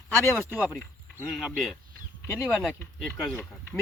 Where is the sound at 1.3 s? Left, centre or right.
Centre.